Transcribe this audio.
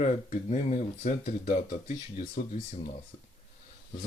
Під ними у центрі дата 1918.